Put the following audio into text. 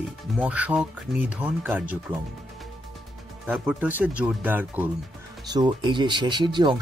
মশক নিধন কার্যক্রম। তারপরটা হচ্ছে জোরদার করুন। সো এই যে শেষের যে অংশ।